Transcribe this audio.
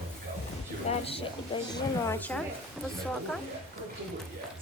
Далі йде жіноча, висока.